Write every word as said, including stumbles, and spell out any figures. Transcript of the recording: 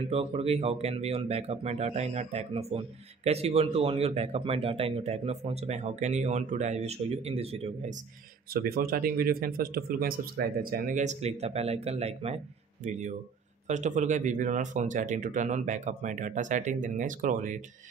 Talk about how can we on backup my data in our Tecno phone. Guys, you want to on your backup my data in your Tecno phone, so how can you on today I will show you in this video guys. So before starting video friend, first of all go and subscribe the channel guys, click the bell icon, like my video. First of all guys, we will on our phone setting to turn on backup my data setting, then guys scroll it.